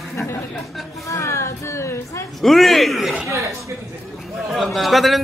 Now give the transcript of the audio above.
하나, 둘, 셋. 우리! 축하드립니다.